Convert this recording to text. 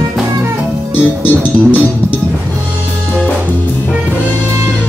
(no speech)